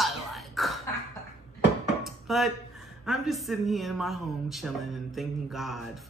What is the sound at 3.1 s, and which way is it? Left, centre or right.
Speech, centre.